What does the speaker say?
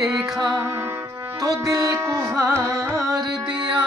देखा तो दिल को हार दिया।